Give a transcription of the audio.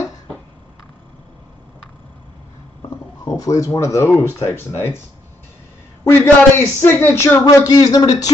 Well, hopefully it's one of those types of nights. We've got a signature rookies number to